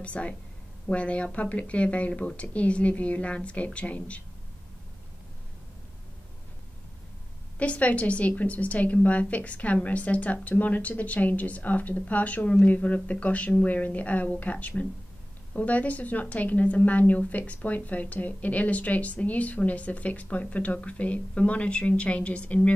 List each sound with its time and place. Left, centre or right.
0.0 s speech: centre
7.5 s a woman's voice: centre